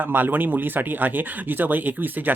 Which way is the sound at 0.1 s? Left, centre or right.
Right.